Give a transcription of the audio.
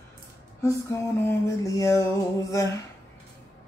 What's going on with Leos?